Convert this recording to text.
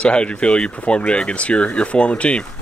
So how did you feel you performed today against your former team?